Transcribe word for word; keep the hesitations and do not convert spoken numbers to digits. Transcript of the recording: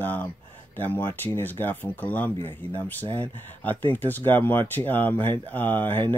Um, that Martinez got from Colombia. You know what I'm saying? I think this guy Martin um, uh, Hernandez.